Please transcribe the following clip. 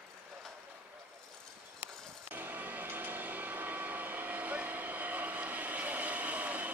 (no speech)